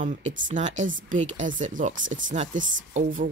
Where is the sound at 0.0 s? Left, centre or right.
Right.